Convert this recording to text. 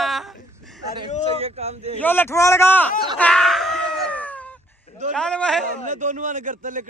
यो लठवाल का। चल भाई। हमने दोनों ने करते।